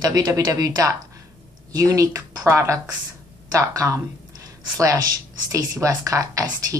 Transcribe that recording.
www.youniqueproducts.com/StaceyWestcott,